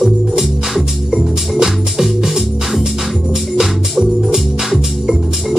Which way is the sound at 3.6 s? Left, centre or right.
Centre.